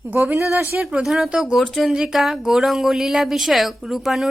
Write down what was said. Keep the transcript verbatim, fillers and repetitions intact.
গোবিন্দ দাসের প্রধানত গৌরচন্দ্রিকা, গৌরাঙ্গ লীলা বিষয়ক রূপানু।